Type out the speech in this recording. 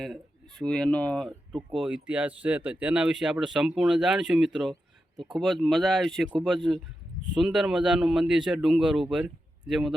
શું એનો ટૂંકો ઇતિહાસ છે, તો તેના વિશે આપણે સંપૂર્ણ જાણીશું મિત્રો. તો ખૂબ જ મજા આવી છે, ખૂબ જ સુંદર મજાનું મંદિર છે ડુંગર ઉપર, જે હું.